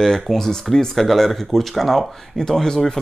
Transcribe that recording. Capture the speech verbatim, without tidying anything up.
É, com os inscritos, com a galera que curte o canal. Então eu resolvi fazer